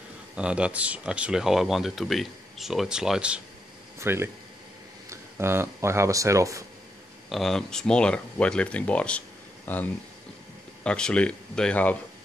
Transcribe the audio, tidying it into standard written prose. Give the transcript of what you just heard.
That's actually how I want it to be, so it slides freely. I have a set of smaller weightlifting bars, and actually they have